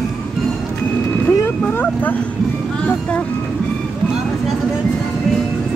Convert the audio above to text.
Ayun, parata. Baka.